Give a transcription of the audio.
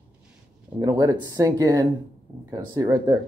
I'm going to let it sink in. You can kind of see it right there.